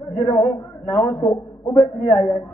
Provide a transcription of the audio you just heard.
Yere ho na wo nso wobɛtumi ayɛ.